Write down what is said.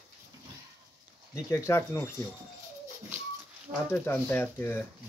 Deci exact nu știu. Atât am tăiat.